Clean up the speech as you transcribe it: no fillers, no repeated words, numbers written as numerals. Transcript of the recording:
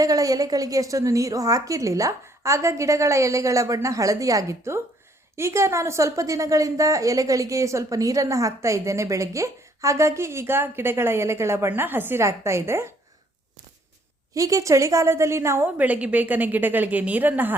ಗಿಡಗಳ ಎಲೆಗಳಿಗೆ ಅಷ್ಟೊಂದು ನೀರು ಹಾಕಿರಲಿಲ್ಲ. ಆಗ ಗಿಡಗಳ ಎಲೆಗಳ ಬಣ್ಣ ಹಳದಿಯಾಗಿತ್ತು. ಈಗ ನಾನು ಸ್ವಲ್ಪ ದಿನಗಳಿಂದ ಎಲೆಗಳಿಗೆ ಸ್ವಲ್ಪ ನೀರನ್ನು ಹಾಕ್ತಾ ಇದ್ದೇನೆ ಬೆಳಗ್ಗೆ. ಹಾಗಾಗಿ ಈಗ ಗಿಡಗಳ ಎಲೆಗಳ ಬಣ್ಣ ಹಸಿರಾಗ್ತಾ ಇದೆ. ಹೀಗೆ ಚಳಿಗಾಲದಲ್ಲಿ ನಾವು ಬೆಳಗ್ಗೆ ಬೇಗನೆ ಗಿಡಗಳಿಗೆ ನೀರನ್ನು.